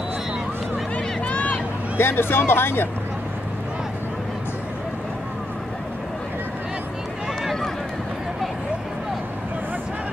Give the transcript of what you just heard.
Cam, there's someone behind you.